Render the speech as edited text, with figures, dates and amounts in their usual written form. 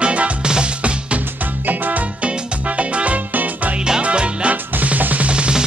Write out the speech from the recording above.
Baila, baila.